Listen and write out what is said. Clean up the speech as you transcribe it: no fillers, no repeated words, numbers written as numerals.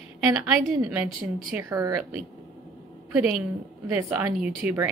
And I didn't mention to her, like, putting this on YouTube or